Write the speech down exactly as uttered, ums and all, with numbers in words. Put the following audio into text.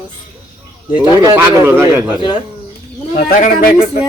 পাগল হয়ে যায় একবারে। টাকাটা ব্যাগ।